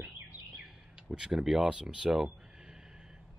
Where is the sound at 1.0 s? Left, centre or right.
Centre.